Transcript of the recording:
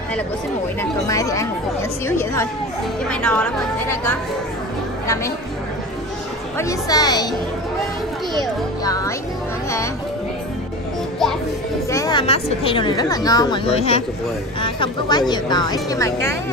Đây là của xíu muội nè, còn Mai thì ăn một cục nhỏ xíu vậy thôi. Chứ Mai no lắm rồi. Để đây con. Làm đi. What do you say? Thank you. Giỏi. Ok. Cái mashed potato này rất là ngon mọi người ha. À, không có quá nhiều tỏi nhưng mà cái.